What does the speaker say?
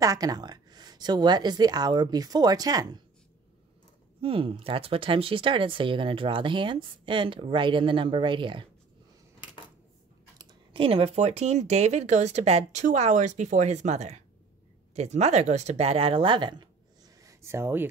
Back an hour. So what is the hour before 10? That's what time she started. So you're going to draw the hands and write in the number right here. Okay, number 14, David goes to bed 2 hours before his mother. His mother goes to bed at 11. So you're